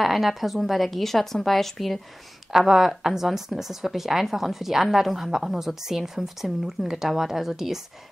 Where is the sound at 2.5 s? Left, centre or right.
Centre.